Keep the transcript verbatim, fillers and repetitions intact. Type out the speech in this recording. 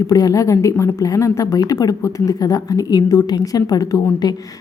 ఇప్పుడు ఎలాగండి, మన ప్లాన్ అంతా బయటపడిపోతుంది కదా అని ఇందు టెన్షన్ పడుతూ ఉంటే.